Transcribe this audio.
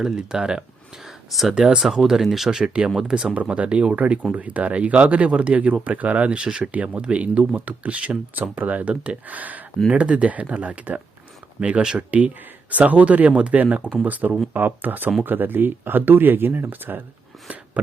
ಗಳಲ್ಲಿದ್ದಾರೆ. ಸದ್ಯ ಸಹೋದರಿ ನಿಶಾ ಶೆಟ್ಟಿಯ ಮದುವೆ ಸಂಭ್ರಮದಲ್ಲಿ ಓಡಾಡಿಕೊಂಡು ಇದ್ದಾರೆ. ಈಗಾಗಲೇ ವರದಿಯಾಗಿರುವ ಪ್ರಕಾರ ನಿಶಾ ಶೆಟ್ಟಿಯ ಮದುವೆ ಹಿಂದೂ ಮತ್ತು ಕ್ರಿಶ್ಚಿಯನ್ ಸಂಪ್ರದಾಯದಂತೆ ನಡೆದಿದೆ ಎನ್ನಲಾಗಿದೆ. ಮೇಘಾ ಶೆಟ್ಟಿ ಸಹೋದರಿಯ ಮದುವೆಯನ್ನು ಕುಟುಂಬಸ್ಥರು ಆಪ್ತ ಸಮ್ಮುಖದಲ್ಲಿ ಅದ್ದೂರಿಯಾಗಿ ನಡೆಸಿದ್ದಾರೆ.